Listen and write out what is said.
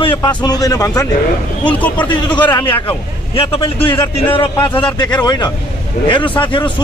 यो पास हुनु हुँदैन भन्छन् नि, उनको प्रतिनिधित्व गरेर हामी आएका हौँ। यहाँ तपाईँले 2000, 3000, 5000 देखेर होइन। हेर्नु साथीहरू।